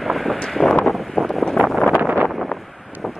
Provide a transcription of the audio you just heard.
(no speech)